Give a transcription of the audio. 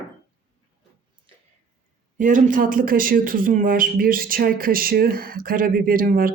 Yarım tatlı kaşığı tuzum var. Bir çay kaşığı karabiberim var.